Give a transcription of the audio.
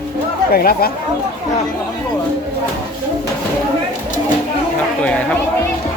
แข่งรับปะ ครับสวยไงครับ